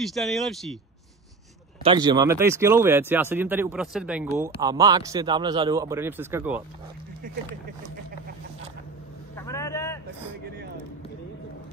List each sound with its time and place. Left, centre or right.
0.0 s speech: centre
1.8 s a man's voice: centre
9.3 s vehicle: centre